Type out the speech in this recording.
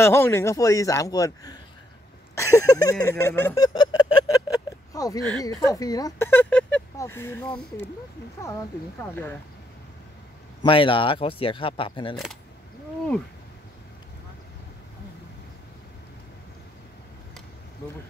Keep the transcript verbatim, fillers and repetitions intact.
ห้องหนึ่งก็พอดีสามคน นี่เดี๋ยวเนาะ ข้าวฟรีพี่ข้าวฟรีนะ ข้าวฟรีนอนตื่นกินข้าวนอนตื่นกินข้าวเดียวเลย ไม่หรอเขาเสียค่าปรับแค่นั้นแหละ อู้